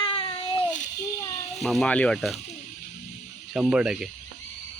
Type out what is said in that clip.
Mamma आली वाटतं 100%.